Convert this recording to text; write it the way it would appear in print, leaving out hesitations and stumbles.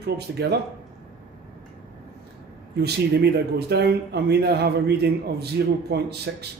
Probes together, you'll see the meter goes down and we now have a reading of 0.6